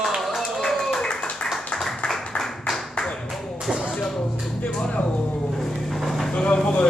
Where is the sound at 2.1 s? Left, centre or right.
Centre.